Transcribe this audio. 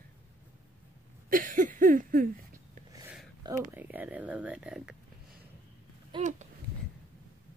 Oh my god, I love that dog.